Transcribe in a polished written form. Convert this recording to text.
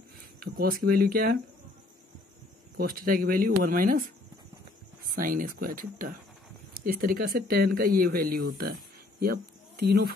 तो कॉस की वैल्यू क्या है, कॉस थीटा की value 1 minus sine square theta. इस तरीका से टेन का ये वैल्यू होता है। ये आप तीनों।